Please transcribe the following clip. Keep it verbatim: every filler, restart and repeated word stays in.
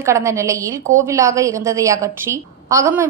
கடந்த நிலையில் கோவிலாக இருந்ததை அகற்றி அகம.